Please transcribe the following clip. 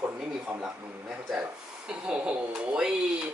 คนไม่มีความรักมึงไม่เข้าใจหรอก โอ้โหย